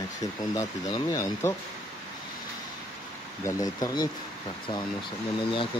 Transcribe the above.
Circondati dall'amianto, dall'Eternit, perciò non è neanche